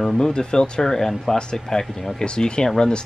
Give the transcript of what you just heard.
Remove the filter and plastic packaging. Okay, so you can't run this